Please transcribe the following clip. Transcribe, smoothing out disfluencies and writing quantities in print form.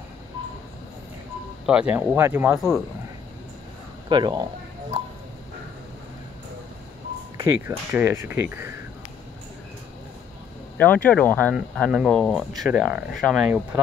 多少钱？5块9毛4，各种 cake，这也是 cake。然后这种还能够吃点儿，上面有葡萄。